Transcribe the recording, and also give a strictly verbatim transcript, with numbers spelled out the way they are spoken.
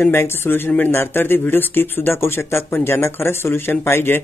बँकचं solution मिळणार, तर ते व्हिडिओ स्किप सुद्धा करू शकतात. पण ज्यांना खरंच सोल्युशन पाहिजे.